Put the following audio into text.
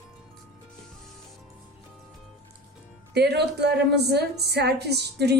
Dereotlarımızı serpiştiriyoruz.